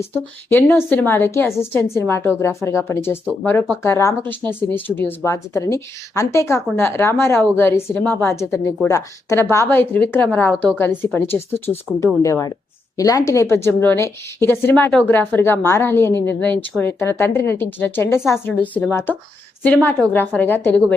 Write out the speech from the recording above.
ఎన్నో సినిమాలకి assistant cinematographer గా పనిచేస్తూ మరోపక్క రామకృష్ణ సినీ స్టూడియోస్ బాధ్యతలని, అంతేకాకుండా రామారావు గారి సినిమా బాధ్యతల్ని కూడా తన బాబాయ్ త్రివిక్రమరావుతో కలిసి పనిచేస్తూ చూసుకుంటూ ఉండేవాడు. ఇలాంటి నేపథ్యంలోనే ఇక సినిమాటోగ్రాఫర్ గా మారాలి అని నిర్ణయించుకుని తన తండ్రి నటించిన చండశాసనుడు సినిమాతో సినిమాటోగ్రాఫర్ గా తెలుగు